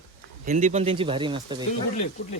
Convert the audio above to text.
हिंदी पण त्यांची भारी मस्त. कुठले कुठले?